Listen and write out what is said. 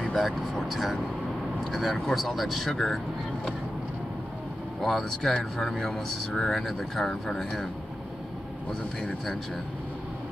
Be back before 10. And then, of course, all that sugar. Wow, this guy in front of me almost just rear-ended the car in front of him. Wasn't paying attention.